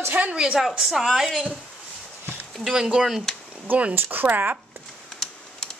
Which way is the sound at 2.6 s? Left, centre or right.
Centre.